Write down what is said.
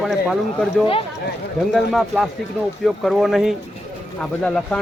પાલન કરજો. જંગલમાં પ્લાસ્ટિકનો ઉપયોગ કરવો નહીં. આ બધા લખાણ.